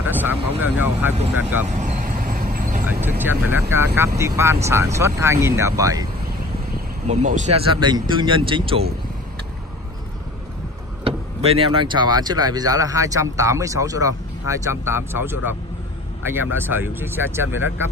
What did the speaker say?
Đất sáng bóng đều nhau, hai cụm đèn gầm. Đấy, chiếc Chevrolet Captivan sản xuất 2007, một mẫu xe gia đình tư nhân chính chủ. Bên em đang chào bán chiếc này với giá là 286 triệu đồng, 286 triệu đồng. Anh em đã sở hữu chiếc xe Chevrolet.